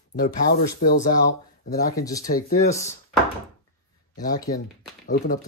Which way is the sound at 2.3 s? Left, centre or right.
Left.